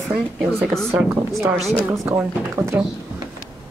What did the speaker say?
It was like a circle, star circles go through.